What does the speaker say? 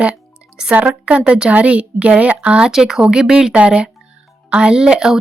ಸರಕ್ಕಂತ ಜಾರಿ ಗೆರೆಯ ಆಚೆಗೆ ಹೋಗಿ ಬೀಳ್ತಾರೆ. ಅಲ್ಲೇ.